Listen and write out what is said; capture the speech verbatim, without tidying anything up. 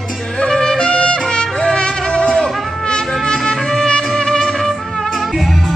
Que contento y feliz.